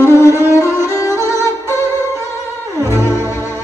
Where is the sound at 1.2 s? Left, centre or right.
Right.